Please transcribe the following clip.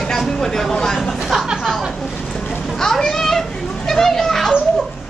ดังขึ้นกว่าเดิมประมาณ3 เท่า เอาพี่จะไม่เอา